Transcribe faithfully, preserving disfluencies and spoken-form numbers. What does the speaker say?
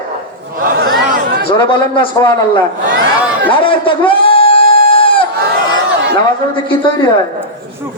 জোরে বলেন না সুবহানাল্লাহ। নারায়ে তাকবীর। নামাজের মধ্যে কি তৈরি হয়?